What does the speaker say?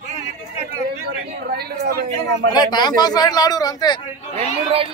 అరే time pass రైడ్లు ఆడురు అంతే. 2-3 రైడ్లు.